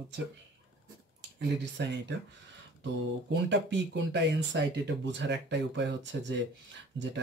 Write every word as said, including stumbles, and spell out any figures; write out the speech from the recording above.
হচ্ছে এলইডির সাইন এটা। তো কোনটা পি কোনটা এন সাইট এটা বোঝার একটাই উপায় হচ্ছে যে যেটা।